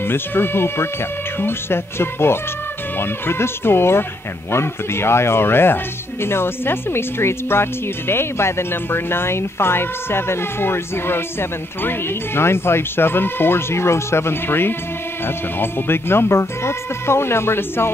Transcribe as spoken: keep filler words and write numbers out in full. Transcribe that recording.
Mister Hooper kept two sets of books, one for the store and one for the I R S. You know, Sesame Street's brought to you today by the number nine five seven, four zero seven three. nine five seven, four zero seven three? That's an awful big number. What's the phone number to Salt